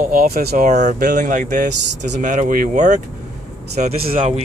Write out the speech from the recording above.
Office or building like this, doesn't matter where you work. So this is how we